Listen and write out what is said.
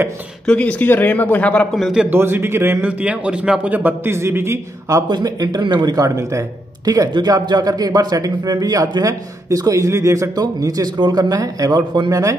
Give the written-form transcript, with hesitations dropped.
क्योंकि इसकी जो रैम है वो यहाँ पर आपको मिलती है 2 GB की रैम मिलती है और इसमें आपको जो 32 GB की आपको इसमें internal memory card मिलता है, ठीक है, जो कि आप जाकर के एक बार सेटिंग्स में भी आप जो है इसको इजीली देख सकते हो। नीचे स्क्रॉल करना है, अबाउट फोन में आना है।